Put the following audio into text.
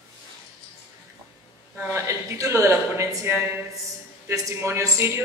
El título de la ponencia es Testimonios sirios.